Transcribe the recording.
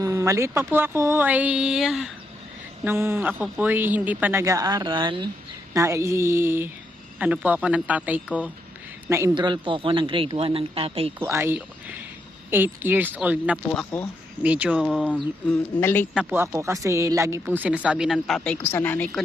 Maliit pa po ako ay nung ako po'y hindi pa nag-aaral, na ano po ako ng tatay ko, na-enroll po ako ng grade 1 ng tatay ko ay 8 years old na po ako. Medyo na-late na po ako kasi lagi pong sinasabi ng tatay ko sa nanay ko.